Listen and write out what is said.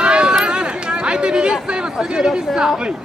相手ビビった、今すげえビビった。